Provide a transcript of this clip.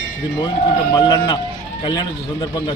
శ్రీ మోహినికుంట మల్లన్న కళ్యాణోత్సవం సందర్భంగా.